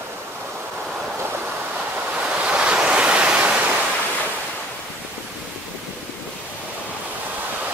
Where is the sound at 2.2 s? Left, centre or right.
Right.